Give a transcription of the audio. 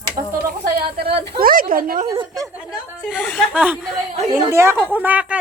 Pastor ako sa'yo, Ate Rhoda. Ay, ganun. Hindi ako kumakanta.